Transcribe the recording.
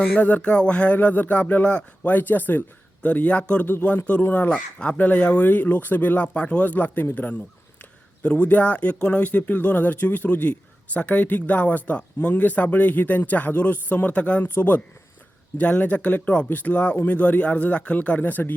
गंगा जर का वाहायला जर का आपल्याला व्हायची असेल तर या कर्तृत्ववान तरुणाला आपल्याला यावेळी लोकसभेला पाठवावंच लागते मित्रांनो. तर उद्या 19 एप्रिल 2024 रोजी सकाळी ठीक 10 वाजता मंगेश साबळे हे त्यांच्या हजारो समर्थकांसोबत जालन्याच्या कलेक्टर ऑफिसला उमेदवारी अर्ज दाखल करण्यासाठी.